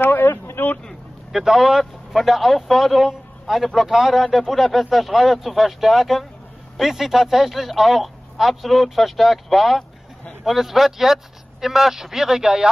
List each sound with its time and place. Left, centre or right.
0.0 s a sound: left
0.6 s vehicle: left
1.3 s a man's voice: centre